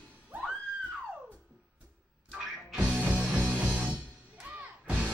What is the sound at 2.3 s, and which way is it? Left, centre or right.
Music, centre.